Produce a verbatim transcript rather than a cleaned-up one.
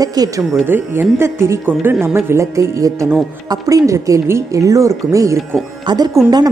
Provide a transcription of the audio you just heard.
விளக்கேற்றும் பொழுது எந்த திரி கொண்டு நம்ம விளக்கை ஏத்தணும் அப்படின்ற கேள்வி எல்லோருக்குமே இருக்கும். அதற்குண்டான